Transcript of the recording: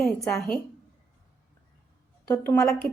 घ्यायचं आहे. तर तुम्हाला किती